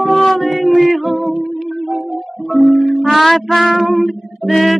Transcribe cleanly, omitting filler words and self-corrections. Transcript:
Calling me home. I found this.